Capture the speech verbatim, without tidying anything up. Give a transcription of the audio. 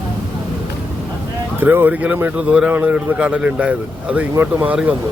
ഇത്രയോ ഒരു കിലോമീറ്റർ ദൂരമാണ് ഇവിടുന്ന് കടലുണ്ടായത്. അത് ഇങ്ങോട്ട് മാറി വന്നു.